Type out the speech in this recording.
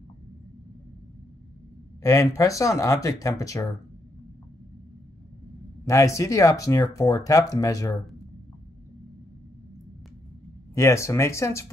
And press on object temperature. Now you see the option here for tap to measure. Yeah, so it makes sense.